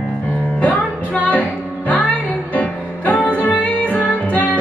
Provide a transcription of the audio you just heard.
Don't try hiding, 'cause there isn't.